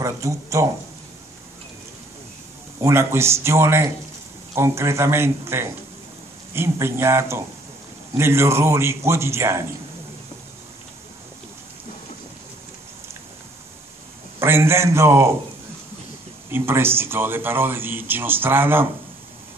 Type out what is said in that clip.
Soprattutto una questione concretamente impegnato negli orrori quotidiani. Prendendo in prestito le parole di Gino Strada,